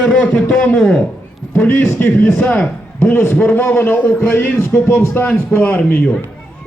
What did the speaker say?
Роки тому в Поліських лісах було сформовано українську повстанську армію.